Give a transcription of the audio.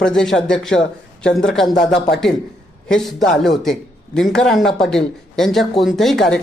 प्रदेशाध्यक्ष चंद्रकांतदादा पाटील हे सुद्धा आले होते. दिनकर अण्णा पाटील यांच्या कोणत्याही कार्यक्रम.